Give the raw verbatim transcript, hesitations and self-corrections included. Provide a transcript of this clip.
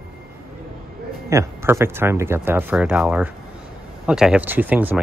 Yeah, perfect time to get that for a dollar. Look, I have two things in my